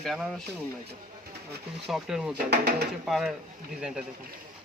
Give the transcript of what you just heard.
বেনারসের ওড়না এটা, আর খুবই সফটের মধ্যে আসবে। এটা হচ্ছে পাড়ের ডিজাইনটা দেখুন।